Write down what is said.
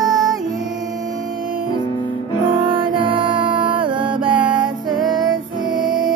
Years on alabaster sea.